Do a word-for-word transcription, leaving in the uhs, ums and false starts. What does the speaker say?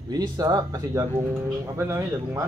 Bisa kasih jagung apa namanya, jagung manis.